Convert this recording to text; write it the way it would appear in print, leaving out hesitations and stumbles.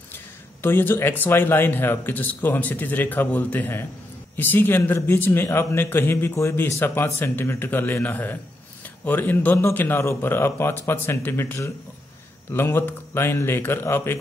तो ये जो XY line है आपकी, जिसको हम क्षितिज रेखा बोलते हैं, इसी के अंदर बीच में आपने कहीं भी कोई भी हिस्सा 5 सेंटीमीटर का लेना है और इन दोनों किनारों पर आप 5-5 सेंटीमीटर लंबवत लाइन लेकर आप एक